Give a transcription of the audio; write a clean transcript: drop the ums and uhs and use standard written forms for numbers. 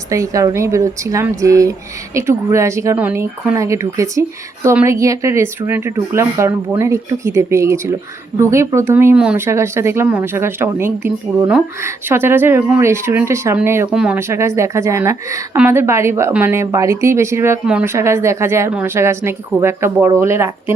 এই কারণেই বেরোচ্ছিলাম যে একটু ঘুরে আসি, কারণ অনেকক্ষণ আগে ঢুকেছি। তো আমরা গিয়ে একটা রেস্টুরেন্টে ঢুকলাম, কারণ বোনের একটু খিদে পেয়ে গেছিলো। ঢুকেই প্রথমেই মনসা গাছটা দেখলাম। মনসা গাছটা অনেক দিন পুরনো। সচরাচর এরকম রেস্টুরেন্টের সামনে এরকম মনসা গাছ দেখা যায় না। আমাদের বাড়ি মানে বাড়িতেই বেশিরভাগ মনসা গাছ দেখা যায়। আর মনসা গাছ নাকি খুব একটা বড় হলে রাখতে।